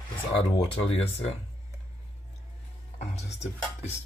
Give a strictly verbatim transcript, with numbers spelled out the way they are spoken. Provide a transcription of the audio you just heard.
Just add water later. And just dip this.